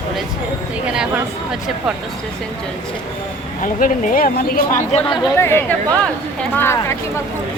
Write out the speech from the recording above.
করেছে। তো এখানে এখন হচ্ছে ফটো সেশন চলছে। ভালো করে নে, আমাদেরকে পাঁচজন। বল মা কাকিমা।